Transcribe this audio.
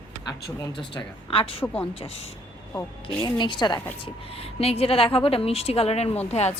850 টাকা। 850। ওকে, নেক্সটটা দেখাচ্ছি। নেক্সট যেটা দেখাবো এটা মিষ্টি কালারের মধ্যে আছে।